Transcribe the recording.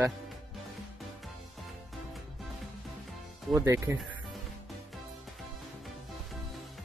वो देखें।